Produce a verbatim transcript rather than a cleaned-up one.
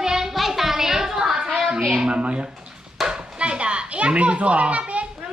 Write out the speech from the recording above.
赖打嘞，坐好才有点。你妈妈呀。赖打，哎呀，你们去坐啊。那边。